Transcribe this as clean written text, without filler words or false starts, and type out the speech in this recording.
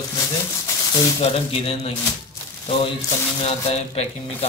उसमें से कोई प्रोडक्ट गिरे नहीं। तो इस पन्नी में आता है, पैकिंग भी।